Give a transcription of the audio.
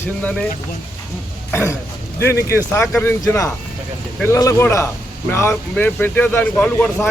దీనికి సహకరించిన పిల్లలు కూడా మేము పెట్టేదానికి వాళ్ళు కూడా.